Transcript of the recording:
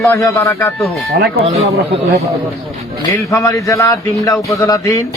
বারাকাতুহু। নীলফামারী জেলা ডিমলা উপজেলাধীন।